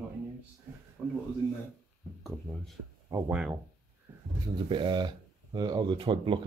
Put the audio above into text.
Not in use. I wonder what was in there. God knows. Oh wow. This one's a bit. Oh, they tried blocking.